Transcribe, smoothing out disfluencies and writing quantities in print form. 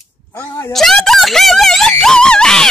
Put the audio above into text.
Ah, ya. ¡Choco, Jaime! ¡Ya!